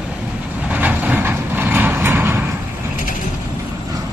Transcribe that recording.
(no speech)